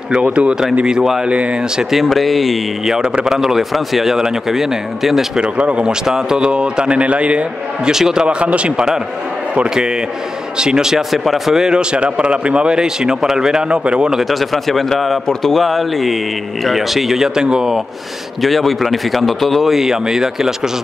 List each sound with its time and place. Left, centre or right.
0.1 s speech: right
0.8 s speech: centre
1.2 s speech: right
2.0 s speech: centre
3.0 s speech: centre
3.3 s speech: centre
5.4 s speech: right
7.9 s speech: centre
10.6 s speech: centre
14.1 s speech: centre
18.4 s speech: centre